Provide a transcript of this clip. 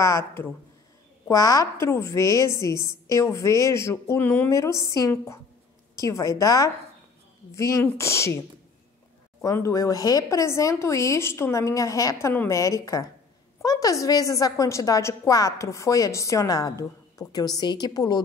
4. 4 vezes eu vejo o número 5, que vai dar 20. Quando eu represento isto na minha reta numérica, quantas vezes a quantidade 4 foi adicionado? Porque eu sei que pulou.